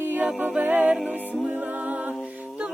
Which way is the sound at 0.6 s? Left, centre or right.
Right.